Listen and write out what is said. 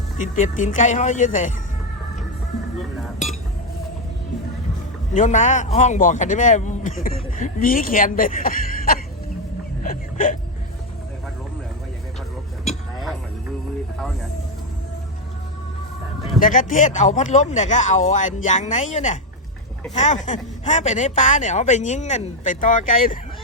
ตีนเป็ดตีนไก่เฮาอยู่ไส รุ่นนะครับ โยนมาห้องบอกกันได้ไหม หวีแขนไป ได้พัดลมเลยว่าอยากได้พัดลมเนี่ยทางเหมือนวื้อๆเขาเนี่ย แต่ก็เทศเอาพัดลมเนี่ยก็เอาอันยางไหนอยู่เนี่ย ห้ามไปในป่าเนี่ยเอาไปยิงกันไปต่อไก่